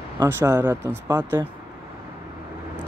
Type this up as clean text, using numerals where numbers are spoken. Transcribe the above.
Așa arată în spate.